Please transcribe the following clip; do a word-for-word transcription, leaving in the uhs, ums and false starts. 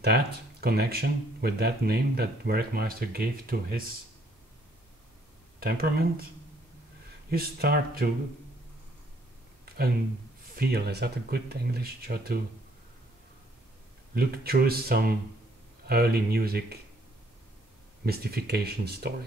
That connection with that name that Werckmeister gave to his temperament, you start to unveil, is that a good English? Try to look through some early music mystification story.